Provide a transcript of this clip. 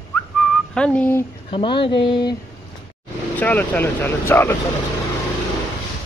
हनी हम आ गए। चलो चलो चलो चलो चलो।